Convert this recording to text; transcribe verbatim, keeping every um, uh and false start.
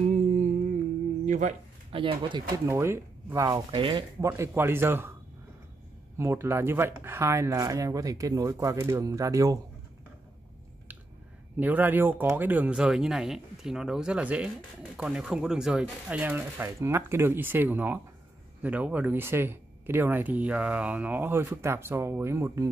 Như vậy anh em có thể kết nối vào cái board equalizer. Một là như vậy, hai là anh em có thể kết nối qua cái đường radio. Nếu radio có cái đường rời như này ấy, thì nó đấu rất là dễ. Còn nếu không có đường rời, anh em lại phải ngắt cái đường i xê của nó rồi đấu vào đường i xê. Cái điều này thì uh, nó hơi phức tạp so với một.